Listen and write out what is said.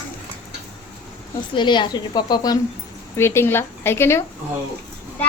बसलेले आशूचे पप्पा पण वेटिंगला आहे की नाही हो? हो.